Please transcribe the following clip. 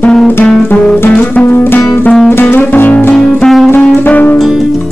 (no speech)